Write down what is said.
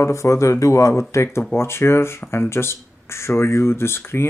Without further ado, I would take the watch here and just show you the screen.